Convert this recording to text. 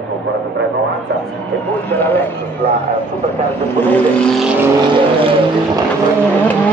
Con 43,90 e poi c'è la Lexus, la supercar giapponese.